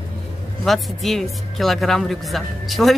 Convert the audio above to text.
29 килограмм рюкзак. Человек.